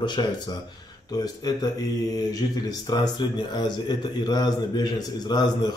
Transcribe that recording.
Обращаются. То есть это и жители стран Средней Азии, это и разные беженцы из разных.